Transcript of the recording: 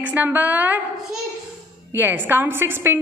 Next number? 6. Yes, count 6 pin.